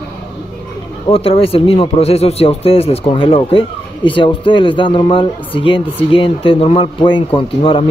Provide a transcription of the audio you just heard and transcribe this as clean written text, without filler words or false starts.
Otra vez el mismo proceso si a ustedes les congeló, ¿ok? Y si a ustedes les da normal, siguiente, siguiente, normal, pueden continuar, amigos.